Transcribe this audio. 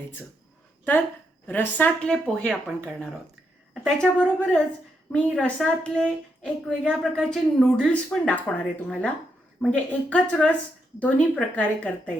तर रसातले पोहे आपण करणार आहोत. त्याच्याबरोबरच मी रसातले एक वेगळ्या प्रकारचे नूडल्स पण दाखवणार आहे तुम्हाला. म्हणजे एकच रस दोन्ही प्रकारे करता येईल.